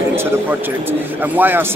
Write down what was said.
Into the project and why I